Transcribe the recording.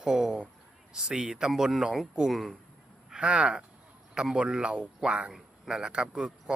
โพ 4 ตำบลหนองกุง 5 ตำบลเหล่ากวางนั่นแหละครับก็